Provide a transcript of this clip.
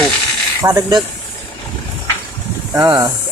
ถ้าดึกๆ